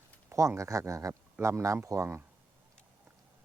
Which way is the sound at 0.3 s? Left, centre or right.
Right.